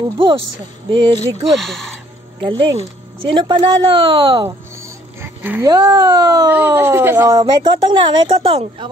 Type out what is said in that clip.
Ubos. Very good. Galing. Sino panalo? Yo! Oh, may kotong na, may kotong.